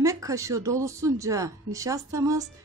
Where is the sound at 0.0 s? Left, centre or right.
Centre.